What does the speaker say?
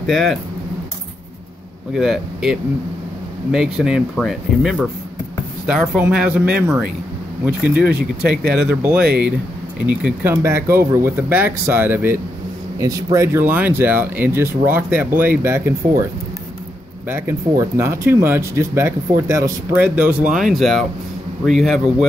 That. Look at that. It makes an imprint. And remember, styrofoam has a memory. What you can do is you can take that other blade and you can come back over with the back side of it and spread your lines out and just rock that blade back and forth. Back and forth. Not too much, just back and forth. That'll spread those lines out where you have a